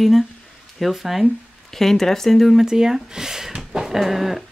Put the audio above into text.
Heel fijn. Geen dreft in doen, Mattia.